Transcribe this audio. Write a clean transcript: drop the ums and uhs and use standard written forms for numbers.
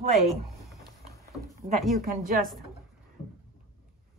Play that you can just